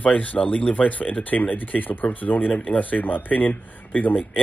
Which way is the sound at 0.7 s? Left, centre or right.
Left.